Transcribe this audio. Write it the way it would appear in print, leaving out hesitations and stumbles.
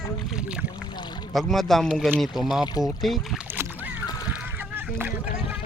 Pag madamong ganito, maputi. Yan yata.